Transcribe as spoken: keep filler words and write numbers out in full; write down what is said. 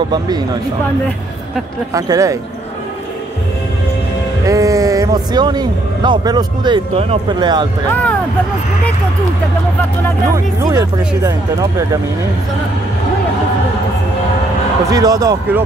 Bambino, insomma. Quando è... Anche lei. E emozioni? No, per lo scudetto e eh, non per le altre. Ah, per lo scudetto tutte, abbiamo fatto una grandissima Lui, lui è il presidente, no, Bergamini? Sono... Lui è il presidente, sì. Così lo adocchio, lo